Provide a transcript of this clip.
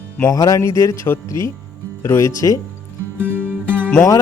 মহারানীদের ছত্রি রয়েছে।